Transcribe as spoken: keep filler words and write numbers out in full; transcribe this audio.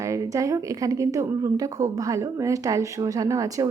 আর যাই হোক, এখানে কিন্তু রুমটা খুব ভালো, মানে টাইলস বসানো আছে।